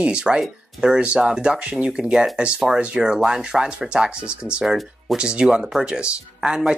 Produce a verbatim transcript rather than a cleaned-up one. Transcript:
right? There is a deduction you can get as far as your land transfer tax is concerned, which is due on the purchase. And my